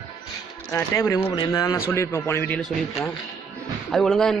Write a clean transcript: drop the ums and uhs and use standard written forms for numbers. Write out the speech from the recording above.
Tape remove பண்ணியிருந்தா நான் சொல்லியிருப்பேன், போன வீடியோவில் சொல்லியிருப்பேன். அது ஒழுங்காக.